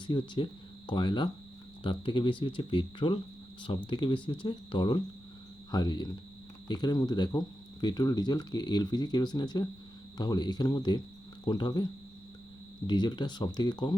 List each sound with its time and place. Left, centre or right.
0.1 s speech: centre
12.9 s speech: centre